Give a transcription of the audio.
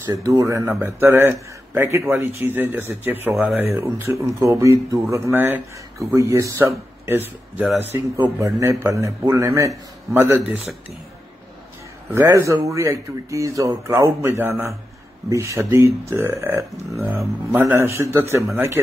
से दूर रहना बेहतर है। पैकेट वाली चीज़ें जैसे चिप्स वगैरह है, उनसे उनको भी दूर रखना है, क्योंकि ये सब इस जरासीम को बढ़ने, फलने, फूलने में मदद दे सकती हैं। गैर ज़रूरी एक्टिविटीज़ और क्राउड में जाना भी शिद्दत से मना किया।